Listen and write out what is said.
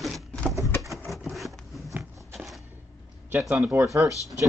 Jets on the board first.